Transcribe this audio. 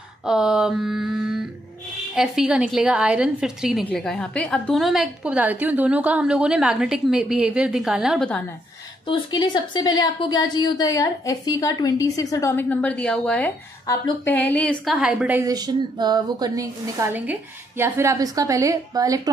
Fe का निकलेगा iron, फिर 3 निकलेगा यहाँ पे। अब दोनों मैं आपको बता देती हूँ, दोनों का हम लोगों ने मैग्नेटिक बिहेवियर निकालना है और बताना है। तो उसके लिए सबसे पहले आपको क्या चाहिए होता है यार, Fe का 26 एटॉमिक नंबर दिया हुआ है। आप लोग पहले इसका हाइब्रिडाइजेशन वो करने निकालेंगे, या फिर आप इसका पहले इलेक्ट्रॉन।